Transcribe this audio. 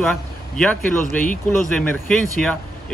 Ya que los vehículos de emergencia